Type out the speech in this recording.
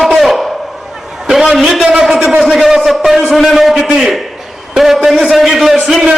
होतो तेव्हा मी त्यांना प्रतिप्रश्न केला, 27 उणे 9 किती? तेव्हा त्यांनी सांगितलं 0.